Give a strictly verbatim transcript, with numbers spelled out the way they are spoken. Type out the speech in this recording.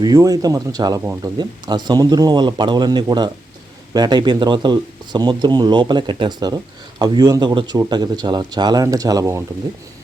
View అయితే మాత్రం చాలా బాగుంటుంది. ఆ సముద్రంలో వాళ్ళ పడవలన్నీ కూడా వేట అయిపోయిన తర్వాత సముద్రం లోపలే కట్టేస్తారు. ఆ వ్యూ అంతా కూడా చూడటానికి అయితే చాలా చాలా అంటే చాలా బాగుంటుంది.